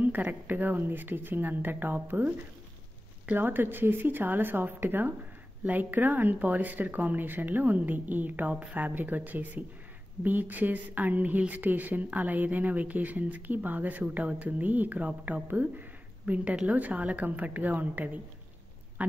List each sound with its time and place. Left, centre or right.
0.0 s speech: right
3.3 s speech: right